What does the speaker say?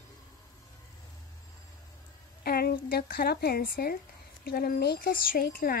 And the color pencil, we're gonna make a straight line.